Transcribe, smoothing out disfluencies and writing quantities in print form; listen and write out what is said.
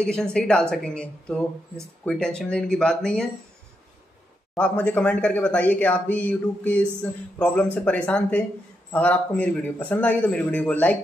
Application से ही डाल सकेंगे, तो कोई टेंशन लेने की बात नहीं है। आप मुझे कमेंट करके बताइए कि आप भी यूट्यूब की इस प्रॉब्लम से परेशान थे। अगर आपको मेरी वीडियो पसंद आई तो मेरी वीडियो को लाइक।